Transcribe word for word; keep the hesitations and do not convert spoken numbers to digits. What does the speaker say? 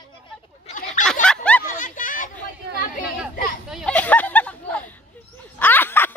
Ah!